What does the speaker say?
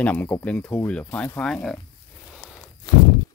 Nằm cục đen thui là phái phái rồi.